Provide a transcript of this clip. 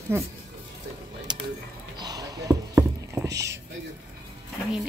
Oh my gosh. I mean,